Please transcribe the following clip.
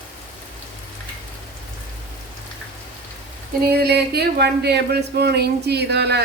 ഇനി ഇതിലേക്ക് 1 table spoon ഇഞ്ചി ഇതുപോലെ